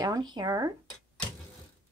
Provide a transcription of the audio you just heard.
Down here.